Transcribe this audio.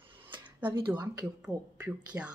La vedo anche un po' più chiara.